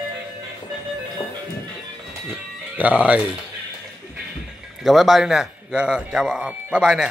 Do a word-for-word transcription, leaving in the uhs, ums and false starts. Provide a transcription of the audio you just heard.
Rồi. Rồi bye bye nè. Rồi, chào bye bye nè.